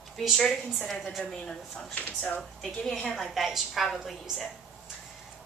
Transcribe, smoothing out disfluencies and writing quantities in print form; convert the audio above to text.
Be sure to consider the domain of the function. So if they give you a hint like that, you should probably use it.